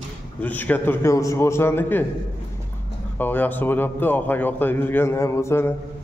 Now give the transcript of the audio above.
Shkaturka urish boshlandiki. Havo yaxshi bo'lyapti, ohang oqda yurganda ham bo'lsa.